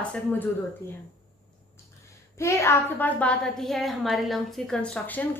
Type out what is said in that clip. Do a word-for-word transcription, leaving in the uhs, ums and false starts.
मौजूद होती है। फिर आपके पास बात आती है हमारे लंग्स की कंस्ट्रक्शन।